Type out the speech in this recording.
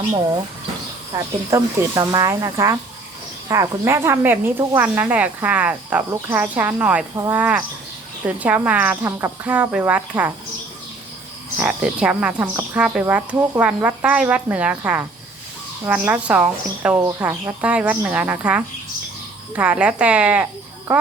หมู ค่ะเป็นต้มจืดหน่อไม้นะคะ ค่ะ คุณแม่ทำแบบนี้ทุกวันนั่นแหละค่ะ ตอบลูกค้าช้าหน่อย เพราะว่า ตื่นเช้ามาทำกับข้าวไปวัดค่ะ ค่ะตื่นเช้ามาทำกับข้าวไปวัดทุกวันวัดใต้วัดเหนือค่ะ วันละสองเป็นโตค่ะ วัดใต้วัดเหนือนะคะ ค่ะ แล้วแต่ก็